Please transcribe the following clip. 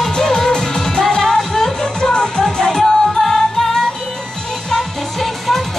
バランスがちょっとか弱ない。叱って叱って。